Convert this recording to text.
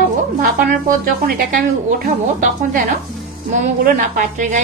ভাপানোর পর যখন এটাকে আমি ওঠাবো তখন যেন মোমোগুলো না পাত্রের গায়ে।